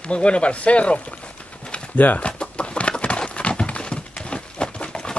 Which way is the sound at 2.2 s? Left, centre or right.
Left.